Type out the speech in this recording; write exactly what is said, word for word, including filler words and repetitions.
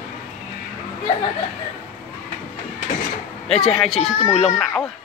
Đây chị hai chị thích mùi lông não à?